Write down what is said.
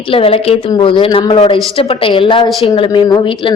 வீட்டில் விளக்கேற்றும் போது நம்மளோட இஷ்டப்பட்ட எல்லா விஷயங்களுமே வீட்டில்.